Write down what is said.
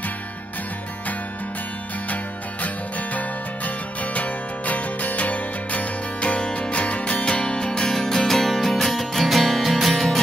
(no speech)